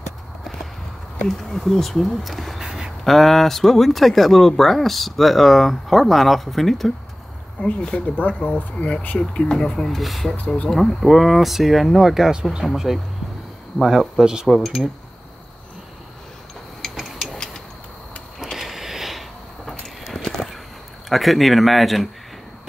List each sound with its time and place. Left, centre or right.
1.2 s speech: centre
2.6 s a sound: centre
3.0 s speech: centre
7.6 s speech: left
9.8 s speech: centre
10.3 s speech: left
10.9 s speech: centre
14.5 s speech: centre
16.9 s a sound: centre
18.5 s a sound: centre
19.7 s a sound: centre
21.1 s speech: centre